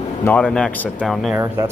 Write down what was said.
Not an exit down there. That's